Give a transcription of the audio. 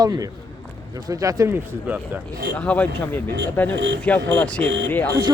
Almayıb. Yoxsa gətirməyibsiz bu həftə? Hava imkan vermir. Bəni fiyalkalar sevmir.